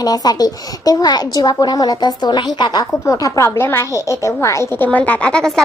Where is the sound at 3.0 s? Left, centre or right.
Left.